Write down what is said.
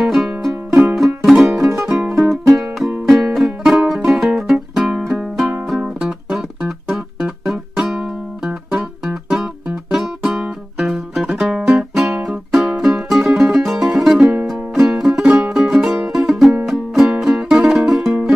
(no speech)